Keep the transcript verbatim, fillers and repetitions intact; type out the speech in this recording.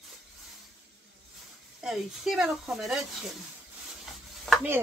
Hoy sí me lo comeré, che. Miren.